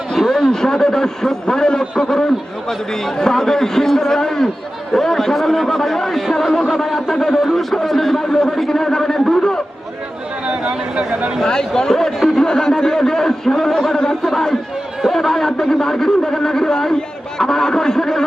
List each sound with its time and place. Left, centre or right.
0.2 s a man's voice: centre
0.5 s speech: centre
7.1 s speech: centre
10.6 s speech: right
11.4 s speech: left